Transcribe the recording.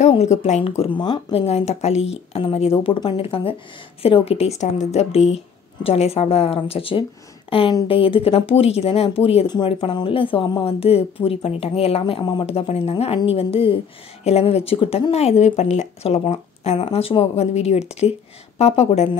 அவங்களுக்கு ப்ளைன் குருமா, வெங்காயம் தக்காளி அந்த மாதிரி ஏதோ போட்டு பண்ணியிருக்காங்க. சரி ஓகே, டேஸ்ட்டாக இருந்தது. அப்படி ஜாலியாக சாப்பிட ஆரம்பிச்சாச்சு. அண்ட் எதுக்கு நான் பூரிக்கு தானே, பூரி எதுக்கு முன்னாடி பண்ணணும்ல. ஸோ அம்மா வந்து பூரி பண்ணிட்டாங்க. எல்லாமே அம்மா மட்டும் தான் பண்ணியிருந்தாங்க. அண்ணி வந்து எல்லாமே வச்சு கொடுத்தாங்க. நான் எதுவுமே பண்ணல சொல்லப்போனால். அதான் நான் சும்மா உட்காந்து வீடியோ எடுத்துகிட்டு பாப்பா கூட இருந்தேன்.